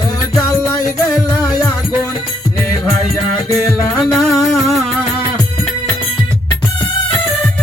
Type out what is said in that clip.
জ্বালাই গেলা আগুন নিভাইয়া গেলা না।